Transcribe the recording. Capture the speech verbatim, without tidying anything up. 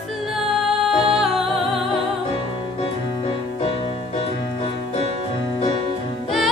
Flow.